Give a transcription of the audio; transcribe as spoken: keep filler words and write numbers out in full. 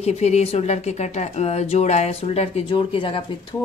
देखिए फिर ये शोल्डर के कटा जोड़ आया, शोल्डर के जोड़ के जगह पे थोड़ा।